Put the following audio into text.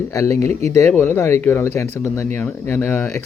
അല്ലെങ്കിൽ ഇതേപോലെ താഴേക്ക് വരാനുള്ള ചാൻസ് ഉണ്ടെന്ന് തന്നെയാണ് ഞാൻ.